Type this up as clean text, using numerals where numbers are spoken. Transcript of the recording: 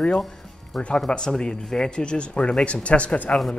We're going to talk about some of the advantages. We're going to make some test cuts out on the